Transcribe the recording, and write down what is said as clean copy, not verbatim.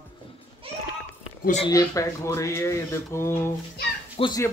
कुछ ये पैक हो रही है, ये देखो कुछ ये।